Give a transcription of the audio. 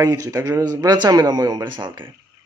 Nitry, także wracamy na moją wersalkę.